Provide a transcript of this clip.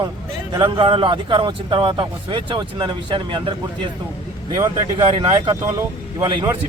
తెలంగాణలో అధికారం వచ్చిన తర్వాత ఒక స్వేచ్ఛ వచ్చిందనే విషయాన్ని మీ అందరికీ గుర్తు చేస్తూ, రేవంత్ రెడ్డి గారి నాయకత్వంలో ఇవాళ యూనివర్సిటీ.